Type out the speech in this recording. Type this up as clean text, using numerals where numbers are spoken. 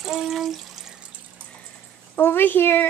And over here